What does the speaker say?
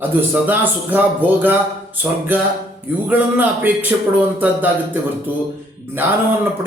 ಅದು ಸದಾ ಸುಖ, ಭೋಗ, ಸ್ವರ್ಗ ಇವುಗಳನ್ನು ಅಪೇಕ್ಷೆ ಪಡುವಂಥದ್ದಾಗುತ್ತೆ ಹೊರತು ಜ್ಞಾನವನ್ನು.